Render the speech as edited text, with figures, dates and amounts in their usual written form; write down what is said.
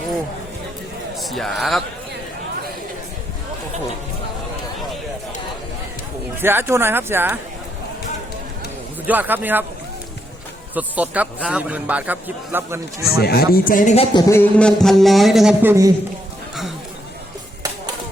เสียครับ โอ้โห โอ้โหเสียโชว์หน่อยครับเสีย โอ้โหสุดยอดครับนี่ครับ สดๆครับ40,000 บาทครับคลิปรับเงินชิงรางวัล เสียดีใจนะครับตัวเองลง1,100นะครับคู่นี้